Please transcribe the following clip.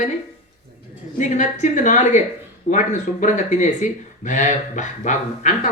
అని నీకు నచ్చింది నాలుగే, వాటిని శుభ్రంగా తినేసి బాగుంది అంత.